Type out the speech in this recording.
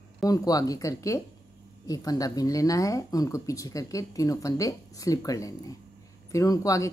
ऊन को आगे करके एक फंदा बिन लेना है, ऊन को पीछे करके तीनों फंदे स्लिप कर लेने हैं। फिर ऊन को आगे।